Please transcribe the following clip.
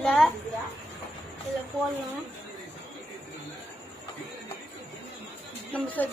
இதில் போடலாம். நம்ம.